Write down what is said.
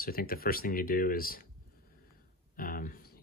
So I think the first thing you do is